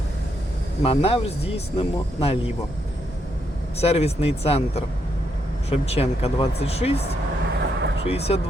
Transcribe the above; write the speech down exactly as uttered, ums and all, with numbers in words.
Маневр здійснимо наліво. Сервісний центр Шевченка двадцять шість, шістдесят два.